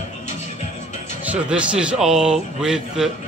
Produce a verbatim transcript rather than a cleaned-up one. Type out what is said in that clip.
So this is all with the